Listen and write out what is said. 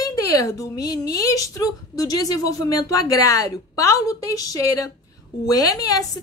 Entender do ministro do Desenvolvimento Agrário, Paulo Teixeira, o MST.